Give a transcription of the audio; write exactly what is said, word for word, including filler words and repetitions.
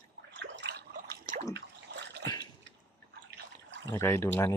Mga idol.